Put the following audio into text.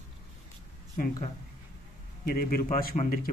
उनका। ये देखिए विरूपाक्ष मंदिर के।